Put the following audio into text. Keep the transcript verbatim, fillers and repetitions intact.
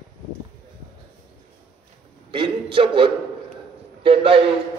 民足文，前来。